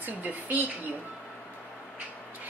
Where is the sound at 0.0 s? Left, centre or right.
Right.